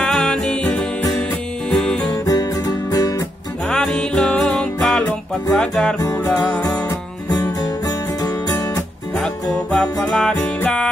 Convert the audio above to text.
Lari lompat-lompat pagar bulan. Kako bapa lari.